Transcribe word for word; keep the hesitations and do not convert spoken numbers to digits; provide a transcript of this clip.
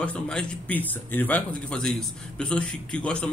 Gostam mais de pizza, ele vai conseguir fazer isso. Pessoas que, que gostam.